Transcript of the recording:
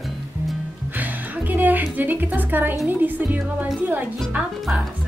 Oke deh, jadi kita sekarang ini di studio Kamanji lagi apa?